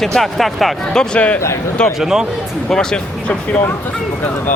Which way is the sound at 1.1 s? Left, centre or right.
Left.